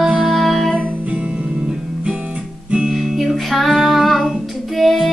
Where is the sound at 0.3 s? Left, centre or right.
Centre.